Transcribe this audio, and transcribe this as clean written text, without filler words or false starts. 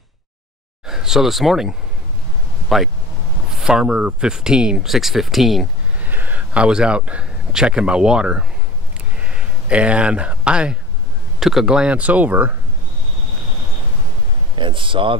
So this morning, like Farmer 15, 6:15, I was out checking my water, and I took a glance over and saw